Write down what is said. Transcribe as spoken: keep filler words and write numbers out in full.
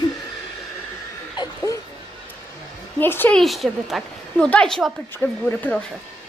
Nie chcieliście by tak. No dajcie łapeczkę w górę, proszę.